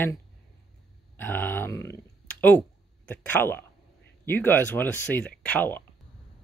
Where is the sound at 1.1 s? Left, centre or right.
Centre.